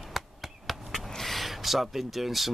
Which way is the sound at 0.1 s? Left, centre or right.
Centre.